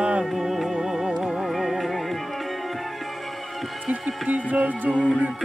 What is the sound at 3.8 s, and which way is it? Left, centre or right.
Music, right.